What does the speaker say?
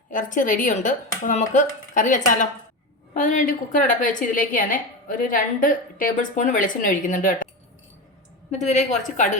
ഇറച്ചി റെഡിയുണ്ട്. അപ്പോൾ നമുക്ക് കറി വെച്ചാലോ? അപ്പോൾ അതിനുവേണ്ടി കുക്കർ അടപ്പ് വെച്ച് ഇതിലേക്ക് ഞാൻ ഒരു 2 ടേബിൾ സ്പൂൺ വെളിച്ചെണ്ണ ഒഴിക്കുന്നുണ്ട് കേട്ടോ. എന്നിട്ട് ഇതിലേക്ക് കുറച്ച് കടുക്.